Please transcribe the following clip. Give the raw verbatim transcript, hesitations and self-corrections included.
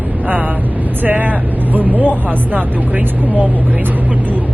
Це вимога знати українську мову, українську культуру.